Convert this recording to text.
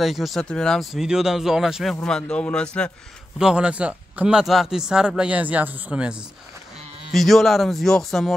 Ko'rsatib beramiz. Videodan uzoqlashmang, hurmatli obunachilar. Xudo xolasa, qimmat vaqtingizni sarflaganingizga afsus qilmaysiz. Videolarimiz yoqsa.